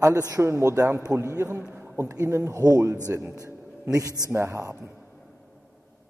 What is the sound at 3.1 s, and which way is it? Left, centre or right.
Speech, right.